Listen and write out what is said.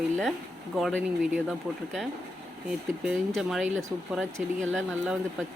இல்லை, gardening video தான் போட்டிருக்கேன். நேற்று பெஞ்ச மழையில் சூப்பராக செடிகள்லாம் நல்லா வந்து.